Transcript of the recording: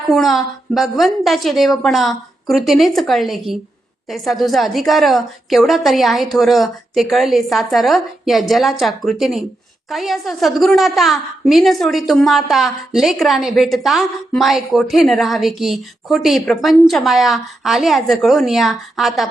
खूण भगवंताचे देवपण कृतीनेच कळले की. तैसा तुझा अधिकार केवढा तरी आहे थोर, ते कळले साचार या जलाच्या कृतीने. काही असं सद्गुरुनाथा मी न सोडी तुम्हा आता, लेकराने भेटता माय कोठे न राहावे की. खोटी प्रपंच माया आले आज कळून या आता.